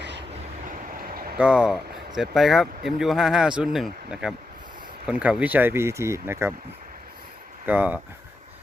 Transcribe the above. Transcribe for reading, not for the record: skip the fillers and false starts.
ก็เสร็จไปครับ MU 5501นะครับ คนขับวิชัย PTT นะครับ ก็